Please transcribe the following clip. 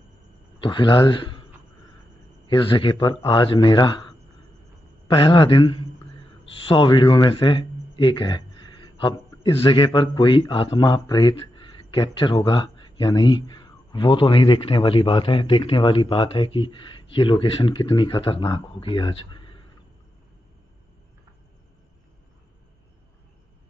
तो फिलहाल इस जगह पर आज मेरा पहला दिन 100 वीडियो में से एक है। अब इस जगह पर कोई आत्मा प्रेत कैप्चर होगा या नहीं वो तो नहीं देखने वाली बात है। देखने वाली बात है कि ये लोकेशन कितनी खतरनाक होगी आज।